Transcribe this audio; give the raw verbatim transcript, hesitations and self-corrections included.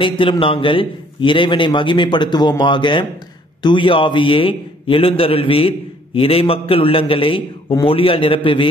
அனைத்திலும் நாங்கள் இறைவனை மகிமைப்படுத்துவோமாக. தூய ஆவியே, எழுந்தருள்வீர். இறைமக்கள் உள்ளங்களை உம் ஒளியால் நிரப்புவீர்.